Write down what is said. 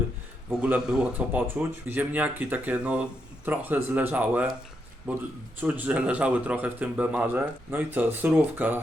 W ogóle było co poczuć. Ziemniaki takie no trochę zleżałe, bo czuć, że leżały trochę w tym bemarze. No i co, surówka.